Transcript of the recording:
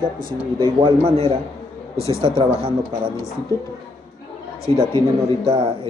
Pues, de igual manera, pues está trabajando para el instituto. Sí, la tienen ahorita.